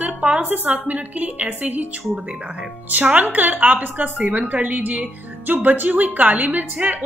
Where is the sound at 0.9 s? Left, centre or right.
Right.